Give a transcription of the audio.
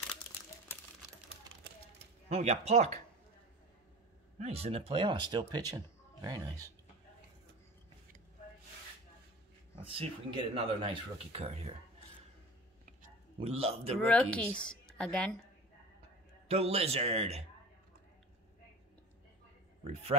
Oh, we got Puck. Nice, in the playoffs, still pitching. Very nice. Let's see if we can get another nice rookie card here. We love the rookies. Rookies again. The Lizard.